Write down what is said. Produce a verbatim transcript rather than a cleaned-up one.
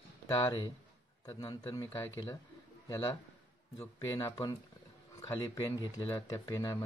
तार आहे. तर नंतर मी काय केलं, याला जो पेन आपण खाली पेन घेतलेला त्या पेनामध्ये.